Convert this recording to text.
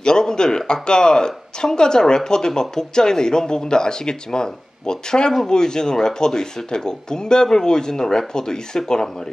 여러분들 아까 참가자 래퍼들 막 복장이나 이런 부분도 아시겠지만 뭐 trap을 보여주는 래퍼도 있을 테고 boom bap을 보여주는 래퍼도 있을 거란 말이에요.